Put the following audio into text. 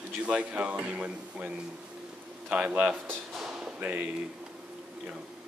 Did you like how, I mean, when Ty left, they, you know,